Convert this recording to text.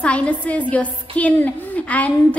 Sinuses, your skin, and